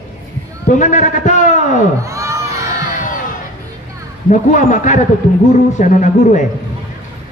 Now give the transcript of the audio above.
Tonganna raka to? Nakua ma'kada to tungguru sia nona guru e.